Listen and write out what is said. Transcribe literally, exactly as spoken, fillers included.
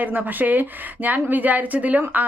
പക്ഷേ ഞാൻ വിചാരിച്ചതിലും.